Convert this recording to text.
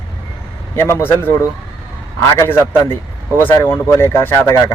ఏమ్మ ముసలి చూడు ఆకలికి చత్తంది, ఒక్కోసారి వండుకోలేక శాతగాక.